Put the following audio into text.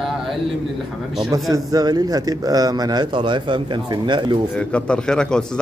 أقل من الحمام طب بس الشغال. الزغاليل هتبقى مناعتها ضعيفة يمكن في النقل. كتر خيرك يا أستاذ.